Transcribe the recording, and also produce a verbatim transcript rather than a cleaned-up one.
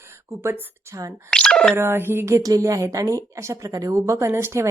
खूपच छान. तर ही घेतलेली आहेत आणि अशा प्रकारे उभं कणस ठेवायचं.